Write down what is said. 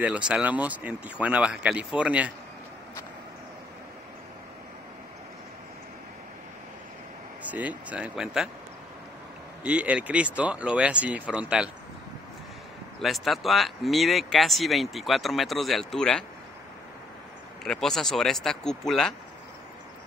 De los Álamos en Tijuana, Baja California. ¿Sí? ¿Se dan cuenta? Y el Cristo lo ve así, frontal. La estatua mide casi 24 metros de altura. Reposa sobre esta cúpula.